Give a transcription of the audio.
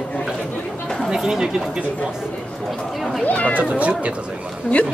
ちょっと10って言ったぞ今。言っ